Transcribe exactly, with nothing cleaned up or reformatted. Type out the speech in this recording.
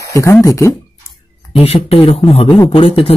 এখান থেকে হিসেবটা এরকম হবে, উপরে।